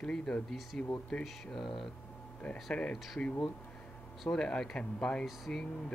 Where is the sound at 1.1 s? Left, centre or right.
Left.